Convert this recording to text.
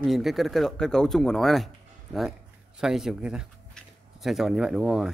Nhìn cái kết cấu chung của nó này. Đấy, xoay chiều kia ra, xoay tròn như vậy đúng rồi.